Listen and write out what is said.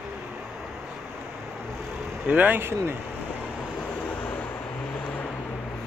Yuring shunday.